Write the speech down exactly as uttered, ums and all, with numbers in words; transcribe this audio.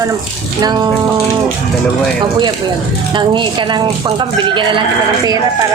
Ng, ng Dalawa eh. Oh, kuya, kuya. Nanghingi ka ng pangkam, binigyan na lang kita ng pera para.